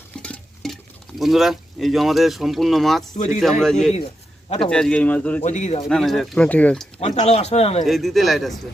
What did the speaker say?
বন্ধুরা, এই যে আমাদের সম্পূর্ণ মাছ সেচে আমরা আজকে এই মাছ ধরেছি। না না, না, ঠিক আছে। এই দিতে লাইট আসবে।